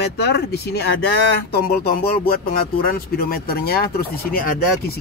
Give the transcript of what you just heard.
Di sini ada tombol-tombol buat pengaturan speedometernya. Terus di sini ada kisi.